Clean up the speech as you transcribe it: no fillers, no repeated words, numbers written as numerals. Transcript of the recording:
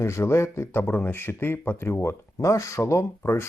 Жилети та бронещити «Патріот». Наш шолом пройшов.